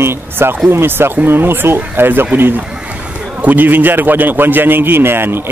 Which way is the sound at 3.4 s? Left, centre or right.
Right.